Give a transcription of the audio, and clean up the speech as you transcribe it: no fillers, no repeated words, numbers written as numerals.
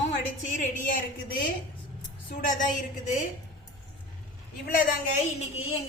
வடித்து ரெடியாக இருக்குது. சூடாக தான் இருக்குது. இவ்வளோதாங்க இன்னைக்கு எங்கள்.